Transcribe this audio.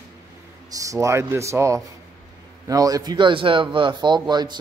Slide this off. Now, if you guys have fog lights